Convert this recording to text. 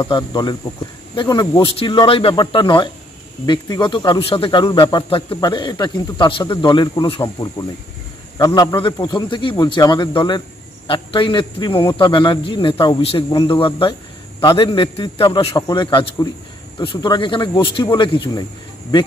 তার দলের পক্ষ। দেখুন, গোষ্ঠীর লড়াই ব্যাপারটা নয়, ব্যক্তিগত কারুর সাথে কারুর ব্যাপার থাকতে পারে, এটা কিন্তু তার সাথে দলের কোনো সম্পর্ক নেই। কারণ আপনাদের প্রথম থেকেই বলছি, আমাদের দলের একটাই নেত্রী মমতা ব্যানার্জি, নেতা অভিষেক বন্দ্যোপাধ্যায়, তাদের নেতৃত্বে আমরা সকলে কাজ করি। তো সুতরাং এখানে গোষ্ঠী বলে কিছু নেই।